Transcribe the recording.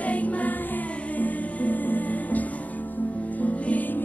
Take my hand, lead.